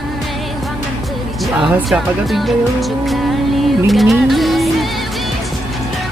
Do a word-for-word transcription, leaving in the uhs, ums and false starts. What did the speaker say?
Yung ahas, kakagatin kayo. Ningning.